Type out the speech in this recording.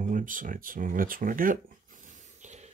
Website. So that's what I got.